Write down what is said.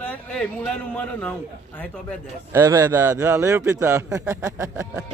Ei, mulher não manda não, a gente obedece. É verdade, valeu, Pital.